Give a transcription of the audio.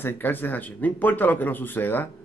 Acercarse a Hashem. No importa lo que nos suceda.